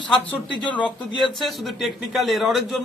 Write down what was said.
67 জন রক্ত দিয়েছে শুধু টেকনিক্যাল এররের জন্য।